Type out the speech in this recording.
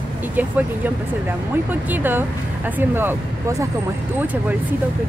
Y que fue que yo empecé de muy poquito haciendo cosas como estuches, bolsitos.